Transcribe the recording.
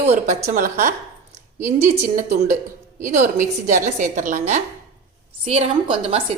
ஒரு பச்சை மிளகாய், இஞ்சி சின்ன துண்டு, இதை ஒரு மிக்சி ஜாரில் சேர்த்துடலாங்க. சீரகம் கொஞ்சமாக.